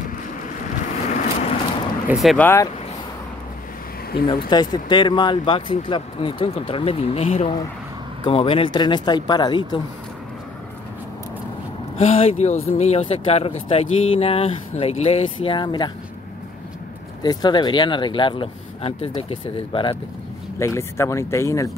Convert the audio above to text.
Ese bar. Y me gusta este Thermal Boxing Club. Necesito encontrarme dinero. Como ven, el tren está ahí paradito. Ay, Dios mío, ese carro que está allí, la iglesia, mira. Esto deberían arreglarlo antes de que se desbarate. La iglesia está bonita ahí en el